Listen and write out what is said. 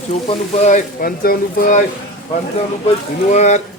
54 रुपये, 55 रुपये, 55 रुपये, शनिवार.